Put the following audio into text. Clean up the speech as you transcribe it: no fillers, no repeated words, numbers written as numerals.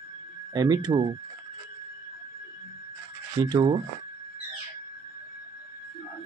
ए मिठू, मिठू।